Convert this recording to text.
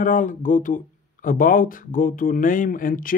Go to About, go to Name and